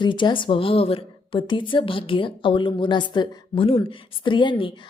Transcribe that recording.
स्त्रीच्या स्वभावावर पतीचं भाग्य अवलंबून असतं, म्हणून स्त्रियांनी.